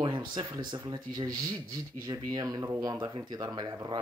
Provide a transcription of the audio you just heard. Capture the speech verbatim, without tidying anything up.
المهم صفر لصفر، نتيجة جد جد إيجابية من رواندا في انتظار ملعب الرابع.